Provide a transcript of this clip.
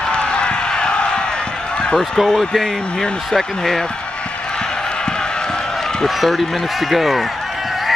First goal of the game here in the second half with 30 minutes to go.